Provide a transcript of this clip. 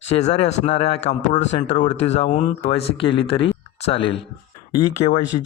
शेजारी असणाऱ्या कॉम्प्युटर सेंटरवरती जाऊन KYC केली तरी चालेल. eKYC.